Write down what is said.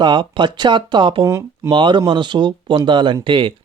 పశ్చాత్తాపం, మారు మనసు పొందాలంటే.